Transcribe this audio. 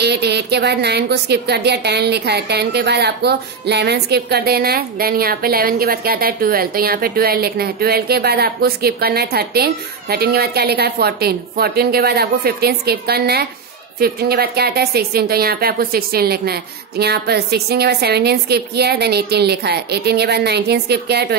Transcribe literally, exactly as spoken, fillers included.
Eight, eight के बाद nine को स्किप कर दिया, टेन लिखा है। टेन के बाद आपको इलेवन स्किप कर देना है। Then यहाँ पे इलेवन के बाद क्या आता है ट्वेल्व, तो यहाँ पे ट्वेल्व लिखना है। ट्वेल्व के बाद आपको स्किप करना है थर्टीन, थर्टीन के बाद क्या लिखा है फोर्टीन, फोर्टीन के बाद आपको फिफ्टीन स्किप करना है। फिफ्टीन के बाद क्या आता है सिक्सटीन, तो यहाँ पे आपको सिक्सटीन लिखना है। तो यहाँ पर सिक्सटीन के बाद सेवनटीन स्किप किया है, then eighteen लिखा है। एटीन के बाद नाइनटीन स्किप किया है।